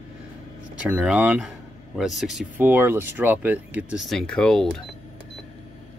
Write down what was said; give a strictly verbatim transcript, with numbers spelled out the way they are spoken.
Turn her on. We're at sixty-four. Let's drop it. Get this thing cold.